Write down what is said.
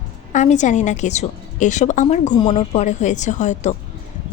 আমি জানি না কিছু, এসব আমার ঘুমানোর পরে হয়েছে হয়তো।